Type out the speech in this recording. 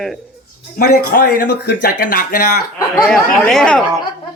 ไม่ได้ค่อยนะเมื่อคืนจัดกันหนักเลยนะ เอาแล้วเอาแล้ว